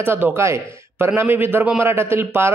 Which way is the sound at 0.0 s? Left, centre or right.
Right.